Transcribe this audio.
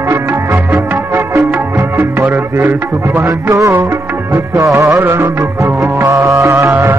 پرديس پنهنجو وسارڻ ڏکيو آ.